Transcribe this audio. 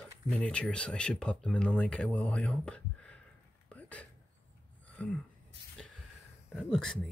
Miniatures. I should pop them in the link. I will, I hope. But that looks neat.